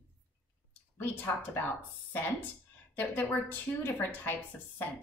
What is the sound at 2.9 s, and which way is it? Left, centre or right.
Speech, left.